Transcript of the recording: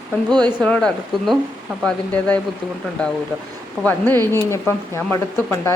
9 വയസ്സിനോട് അടുക്കുന്നു. അപ്പോൾ അതിന്റേതായ ബുദ്ധിമുട്ടുണ്ടാവുമല്ലോ. അപ്പോൾ വന്നു കഴിഞ്ഞപ്പം ഞാൻ മടുത്തു.